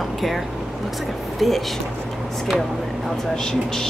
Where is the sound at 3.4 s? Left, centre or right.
Centre.